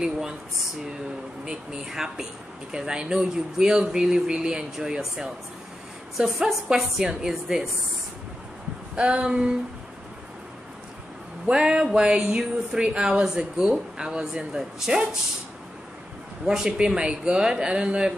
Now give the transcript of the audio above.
Want to make me happy because I know you will really, really enjoy yourselves. So first question is this. Where were you 3 hours ago? I was in the church worshiping my God. I don't know if